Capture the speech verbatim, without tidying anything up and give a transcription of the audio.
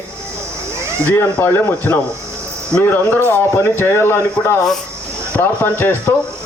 GN Palyam వచ్చినాము. మీరందరూ ఆ పని చేయాలని కూడా ప్రార్థన చేస్తూ.